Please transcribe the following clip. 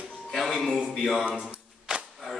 Can we move beyond?